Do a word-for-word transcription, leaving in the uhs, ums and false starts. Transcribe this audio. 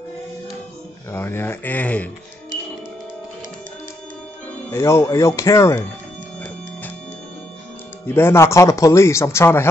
Oh, yeah, in here. Hey, yo, hey, yo, Karen. You better not call the police. I'm trying to help.